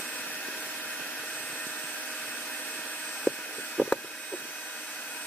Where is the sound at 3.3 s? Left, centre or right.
Left.